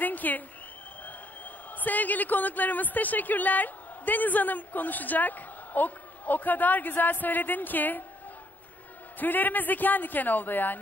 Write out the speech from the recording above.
Ki. Sevgili konuklarımız, teşekkürler. Deniz Hanım konuşacak. O kadar güzel söyledin ki tüylerimiz diken diken oldu yani.